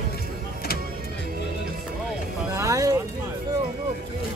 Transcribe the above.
Nej, vi får nog.